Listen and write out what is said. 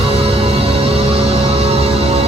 (no speech)